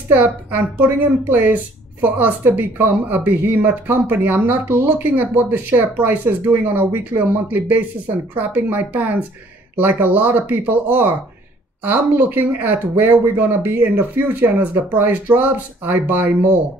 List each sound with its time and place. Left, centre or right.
0.1 s a woman's voice: right